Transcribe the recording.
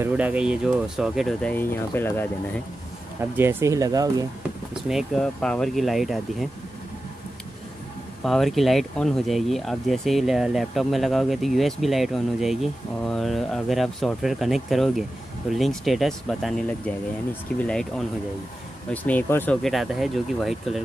गरुड़ा का ये जो सॉकेट होता है ये यहाँ पे लगा देना है। अब जैसे ही लगाओगे इसमें एक पावर की लाइट आती है, पावर की लाइट ऑन हो जाएगी। आप जैसे ही लैपटॉप में लगाओगे तो USB light on हो जाएगी, और अगर आप सॉफ्टवेयर कनेक्ट करोगे तो लिंक स्टेटस बताने लग जाएगा, यानी इसकी भी लाइट ऑन हो जाएगी। और इसमें एक और सॉकेट आता है जो कि वाइट कलर।